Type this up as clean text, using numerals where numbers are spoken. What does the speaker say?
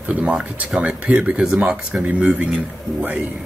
for the market to come up here, because the market's going to be moving in waves.